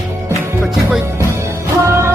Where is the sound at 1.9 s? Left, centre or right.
Right.